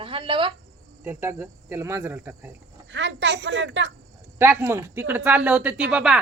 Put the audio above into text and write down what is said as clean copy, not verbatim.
हाणलं वा. त्याला टाक ग, त्याला मांजराला टाक खायला. हाणताय पण टाक. टाक मग, तिकडे चाललं होतं ती बाबा.